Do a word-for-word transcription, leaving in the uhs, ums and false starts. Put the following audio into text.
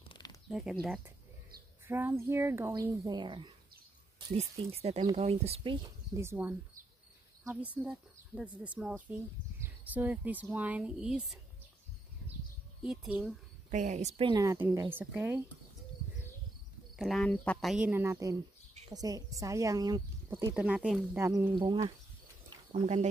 Look at that. From here going there. These things that I'm going to spray, this one. Have you seen that? That's the small thing. So if this one is eating, kaya spray na natin, guys, okay? Kailangan patayin na natin. Kasi sayang yung potato natin, daming bunga. Ang maganda.